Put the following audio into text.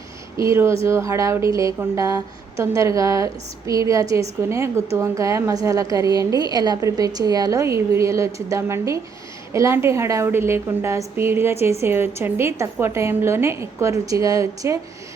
ఈరోజు హడావిడి లేకుండా తొందరగా స్పీడ్గా చేసుకునే గుత్తి వంకాయ మసాలా కర్రీ అండి. ఎలా ప్రిపేర్ చేయాలో ఈ వీడియోలో చూద్దామండి. ఎలాంటి హడావుడి లేకుండా స్పీడ్గా చేసేయచ్చండి. తక్కువ టైంలోనే ఎక్కువ రుచిగా వచ్చే.